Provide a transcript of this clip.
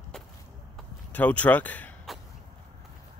Tow truck.